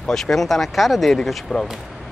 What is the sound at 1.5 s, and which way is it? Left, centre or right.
Speech, centre.